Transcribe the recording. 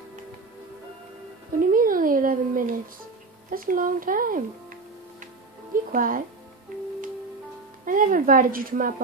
What do you mean only 11 minutes? That's a long time. Be quiet. I never invited you to my party.